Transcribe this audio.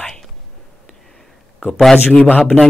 Ko Pa jong ngi ba ha bneng.